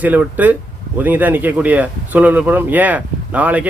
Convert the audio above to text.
விட்டு ஒதுங்கி தான் நிற்கக்கூடிய சூழல் ஏற்படும். ஏன் நாளைக்கே.